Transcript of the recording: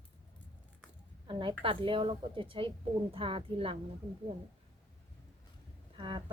อันไหนตัดแล้วเราก็จะใช้ปูนทาทีหลังนะเพื่อนๆ ทา